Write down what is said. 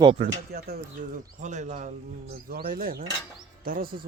Operate. ते आता खोलायला जोडायला आहे ना, तरच.